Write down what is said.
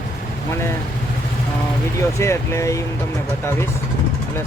મને વિડીયો છે એટલે એ હું તમને બતાવીશ. એટલે.